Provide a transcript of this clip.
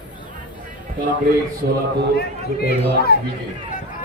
कांबळे, सोलापूर हे पैलवान विजय.